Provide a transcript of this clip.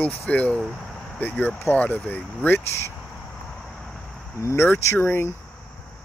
Feel that you're part of a rich, nurturing,